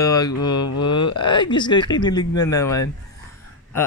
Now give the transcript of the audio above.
Magbubu. Ay, Diyos ko, kinilig na naman.